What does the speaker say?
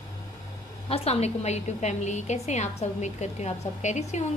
अस्सलाम वालेकुम my YouTube family, कैसे हैं आप सब? उम्मीद करती हूँ आप सब खैरियत से होंगे।